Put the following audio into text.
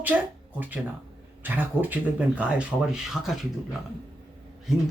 করছে না। যারা করছে দেখবেন গায়ে সবারই শাঁখা সিঁদুর লাগানো। হিন্দু।